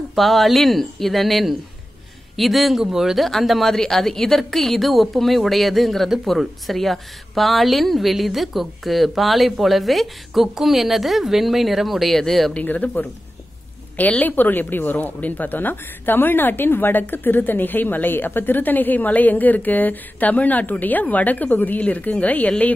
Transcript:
பாலின் இதனின் இதுங்கும் பொழுது அந்த மாதிரி அது இதற்கு இது ஒப்புமை உடையதுங்கிறது பொருள். சரியா? பாலின் வெளிது கொக்கு, பாலை போலவே கொக்கும் என்னது வெண்மை நிறம் உடையது அப்படிங்கிறது பொருள். எல்லை பொருள் எப்படி வரும் அப்படின்னு பார்த்தோம்னா, தமிழ்நாட்டின் வடக்கு திருத்தணிகை மலை. அப்ப திருத்தணிகை மலை எங்க இருக்கு? தமிழ்நாட்டுடைய வடக்கு பகுதியில் இருக்குங்கிற எல்லை.